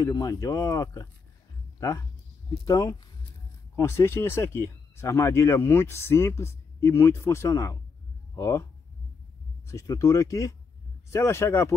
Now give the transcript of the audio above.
Mandioca, tá? Então, consiste nisso aqui. Essa armadilha é muito simples e muito funcional. Ó, essa estrutura aqui, se ela chegar por